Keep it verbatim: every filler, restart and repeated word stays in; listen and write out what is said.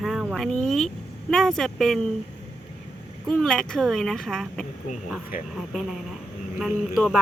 ห้าวัน อันนี้น่าจะเป็น กุ้งและเคยนะคะ กุ้งหัวแข็ง หายไปไหนละมันตัว